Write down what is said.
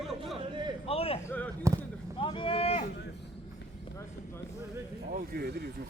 마무리. 아우, 그 애들이 요즘.